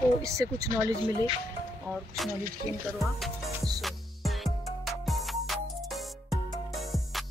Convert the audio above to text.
इससे कुछ नॉलेज मिले और कुछ नॉलेज गेन करो आप। सो।